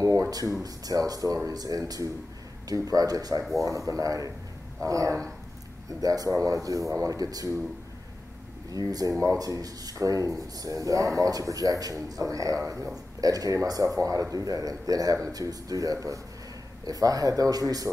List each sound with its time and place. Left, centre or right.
0.0 s speech: right
3.5 s speech: right
8.7 s speech: right